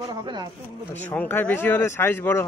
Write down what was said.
সংখ্যায় বেশি হলে সাইজ বড়।